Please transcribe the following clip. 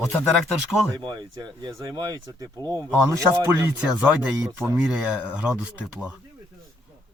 Оце директор школи? Займаються теплом, А, ну зараз вихованням, поліція зайде і навчального процесу. поміряє градус тепла.